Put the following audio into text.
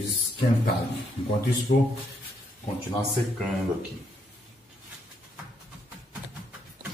Esquentar ali. Enquanto isso, vou continuar secando aqui.